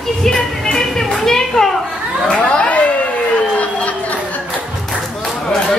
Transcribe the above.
Quisiera tener este muñeco.